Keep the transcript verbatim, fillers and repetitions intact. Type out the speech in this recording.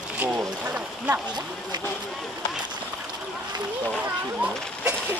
Behoorlijk. Nou. Zal afzien hoor.